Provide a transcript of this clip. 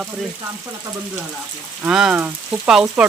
बापरे. काम पण आता बंद झालं आपलं. हा, खूप पाऊस.